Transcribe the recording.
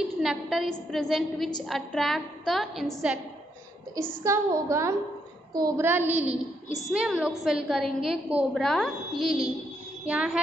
Nectar is present which attract the insect. तो इसका होगा कोबरा लिली। इसमें हम लोग फिल करेंगे कोबरा लिली। यहाँ है।